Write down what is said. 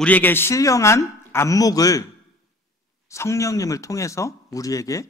우리에게 신령한 안목을 성령님을 통해서 우리에게